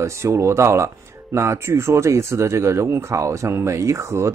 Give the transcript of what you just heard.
修罗道了。那据说这一次的这个人物卡，好像每一盒。